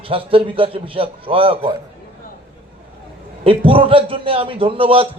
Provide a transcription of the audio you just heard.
স্বাস্থ্যের বিকাশে বিশেষ সহায়ক হয়। এই পুরোটার জন্য আমি ধন্যবাদ।